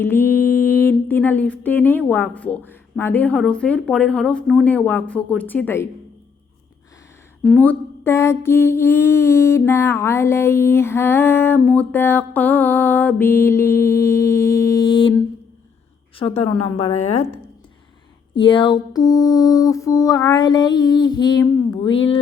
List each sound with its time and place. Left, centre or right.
0.0 s a sound: centre
7.4 s mantra: centre
16.7 s a woman's voice: left
18.3 s mantra: centre